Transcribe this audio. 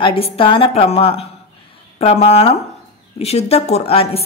അടിസ്ഥാന പ്രമാണം വിശുദ്ധ ഖുർആൻ.